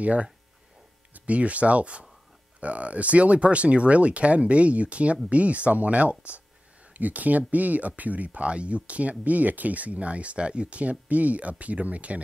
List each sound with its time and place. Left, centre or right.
0.0 s speech: right